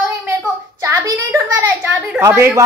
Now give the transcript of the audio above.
मेरे को चाबी नहीं ढूंढवा रहा है, चाबी ढूंढवा। अब एक बात।